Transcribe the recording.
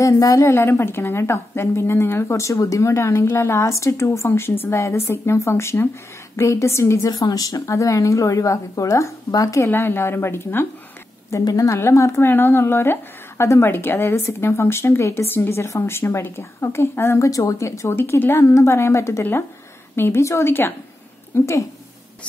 എന്തായാലും എല്ലാവരും പഠിക്കണം കേട്ടോ. Then പിന്നെ നിങ്ങൾ കുറച്ച് ബുദ്ധിമുട്ടാണെങ്കിൽ ആ last to functions, അതായത് സിഗ്നം ഫംഗ്ഷനും ഗ്രേറ്റസ്റ്റ് ഇൻഡിജർ ഫംഗ്ഷനും, അത് വേണമെങ്കിൽ ഒഴിവാക്കിക്കോളുക. ബാക്കിയെല്ലാം എല്ലാവരും പഠിക്കണം. Then പിന്നെ നല്ല മാർക്ക് വേണമെന്നുള്ളവർ അതും പഠിക്കുക, അതായത് സിഗ്നം ഫംഗ്ഷനും ഗ്രേറ്റസ്റ്റ് ഇൻഡിജർ ഫംഗ്ഷനും പഠിക്കുക. ഓക്കെ, അത് നമുക്ക് ചോദിക്കില്ല എന്നൊന്നും പറയാൻ പറ്റത്തില്ല, മേ ബി ചോദിക്കാം. ഓക്കെ.